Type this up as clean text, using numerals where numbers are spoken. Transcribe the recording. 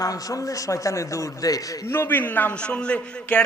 নাম শুনলে শয়তানে দৌড় দেয়, নবীর নাম শুনলে।